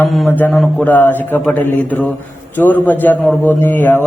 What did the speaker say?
ನಮ್ಮ ಜನನು ಕೂಡ ಸಿಕ್ಕಾಪಟ್ಟೆ ಇಲ್ಲಿ ಇದ್ರು. ಚೋರ್ ಬಜಾರ್ ನೋಡ್ಬೋದು ನೀವು ಯಾವ.